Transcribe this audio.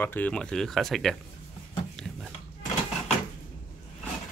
Mọi thứ khá sạch đẹp.